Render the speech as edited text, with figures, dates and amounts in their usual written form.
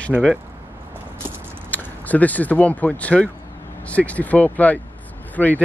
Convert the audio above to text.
Of it. So this is the 1.2 64 plate 3D.